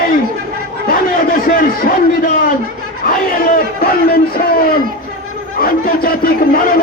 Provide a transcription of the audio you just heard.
বাংলাদেশের সংবিধান, ILO convention, আন্তর্জাতিক মানব।